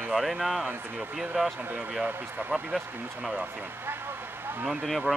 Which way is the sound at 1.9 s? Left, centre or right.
Centre.